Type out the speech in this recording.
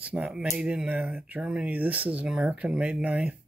It's not made in Germany. This is an American-made knife.